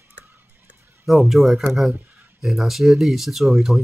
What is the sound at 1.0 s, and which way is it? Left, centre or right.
Speech, centre.